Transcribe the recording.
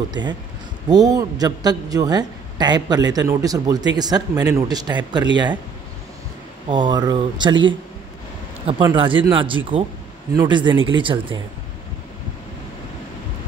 होते हैं वो जब तक जो है टाइप कर लेते हैं नोटिस और बोलते हैं कि सर मैंने नोटिस टाइप कर लिया है और चलिए अपन राजेंद्र नाथ जी को नोटिस देने के लिए चलते हैं।